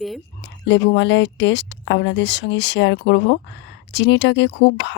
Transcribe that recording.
লেবু মালাইয়ের টেস্ট আপনাদের সঙ্গে শেয়ার করব। চিনিটাকে খুব।